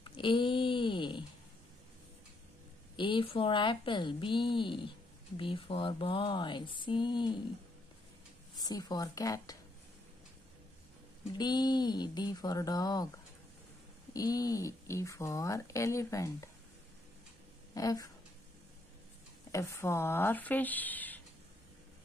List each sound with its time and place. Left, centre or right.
0.0 s a sound: centre
3.0 s speech: centre
8.5 s speech: centre
11.3 s speech: centre
14.1 s speech: centre
17.7 s speech: centre
19.5 s speech: centre